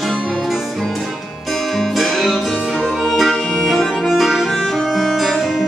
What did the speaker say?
Veel te vroeg.